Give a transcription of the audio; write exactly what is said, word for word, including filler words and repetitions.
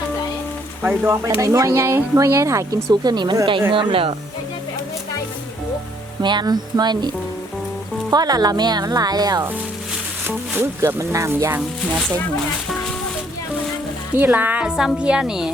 ไปดองไป อันนี้หน่วยใหญ่หน่วยใหญ่ถ่ายกินซุกเท่านี้มันไก่เงื่อมแล้ว แม่นหน่วยนี่ พอและละแม่มันหลายแล้ว อุ้ยเกือบมันน้ำยางเหียใส่หัว นี่ล่ะซ้ำเพียนี่